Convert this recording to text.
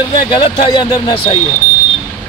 निर्णय गलत था या निर्णय सही है?